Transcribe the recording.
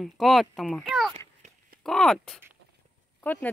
Kot tangma. Kot. Kot na.